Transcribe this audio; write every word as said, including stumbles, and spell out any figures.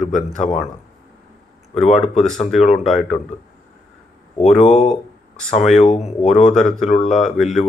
ബന്ധമാണ്. ഒരുപാട് പ്രതിസന്ധികളുണ്ടായിട്ടുണ്ട്. ഓരോ സമയവും ഓരോ തരത്തിലുള്ള വെല്ലുവിളി.